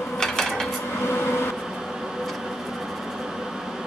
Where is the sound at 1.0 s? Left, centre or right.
Left.